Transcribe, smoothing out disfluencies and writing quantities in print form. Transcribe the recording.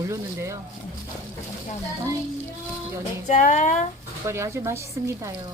올렸는데요. 닭발이 아주 맛있습니다요.